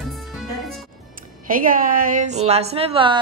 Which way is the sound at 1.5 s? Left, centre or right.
Right.